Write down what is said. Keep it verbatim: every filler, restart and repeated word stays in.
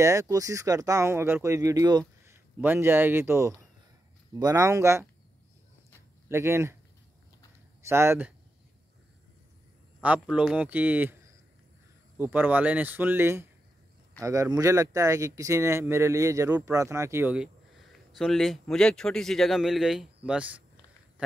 है। कोशिश करता हूँ अगर कोई वीडियो बन जाएगी तो बनाऊँगा, लेकिन शायद आप लोगों की ऊपर वाले ने सुन ली। अगर मुझे लगता है कि किसी ने मेरे लिए ज़रूर प्रार्थना की होगी, सुन ली, मुझे एक छोटी सी जगह मिल गई बस।